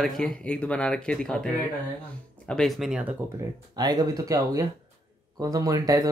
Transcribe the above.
रखी है, एक दो बना रखी है, दिखाते हैं। अबे इसमें नहीं आता कॉपीराइट, आएगा भी तो क्या हो गया, कौन सा मोनेटाइज।